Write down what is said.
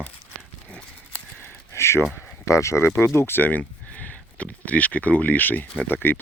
Що перша репродукція, він трішки кругліший, не такий.